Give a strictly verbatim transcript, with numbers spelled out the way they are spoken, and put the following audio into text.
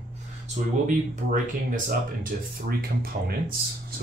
So we will be breaking this up into three components. So